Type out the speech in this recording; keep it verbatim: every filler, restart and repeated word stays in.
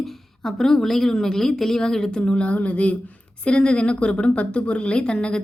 அப்புறம் உலகில் உண்மைகளை தெளிவாக எடுத்த நூலாக உள்ளது. சிறந்தது என கூறப்படும் பத்து பொருட்களை தன்னக.